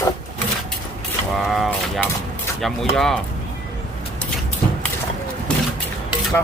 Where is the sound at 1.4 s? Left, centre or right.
Centre.